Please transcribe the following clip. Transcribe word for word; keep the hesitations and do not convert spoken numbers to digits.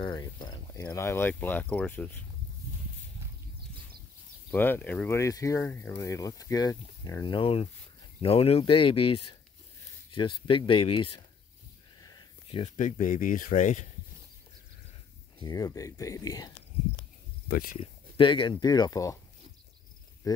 Very friendly. And I like black horses. But everybody's here. Everybody looks good. There are no, no new babies. Just big babies. Just big babies, right? You're a big baby. But she's big and beautiful.